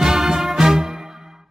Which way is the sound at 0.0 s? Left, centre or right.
Centre.